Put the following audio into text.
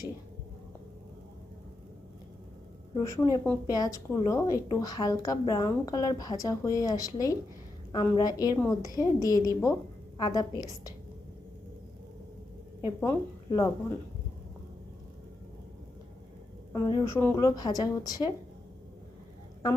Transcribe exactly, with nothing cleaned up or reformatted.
রসুন এবং পেঁয়াজগুলো একটু হালকা ব্রাউন কালার ভাজা হয়ে আসলেই আমরা এর মধ্যে দিয়ে দিব আদা পেস্ট এবং লবণ। আমার রসুনগুলো ভাজা হচ্ছে।